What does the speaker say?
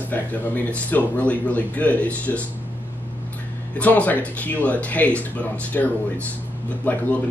Effective. I mean, it's still really, really good. It's just, it's almost like a tequila taste, but on steroids, with like a little bit.